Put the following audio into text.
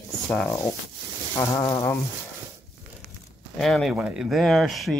So, anyway, there she